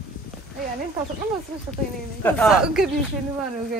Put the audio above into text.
Yani intaas oo dhan baan isla shaqaynaynay. Saa u gabiisay maan ogeyn.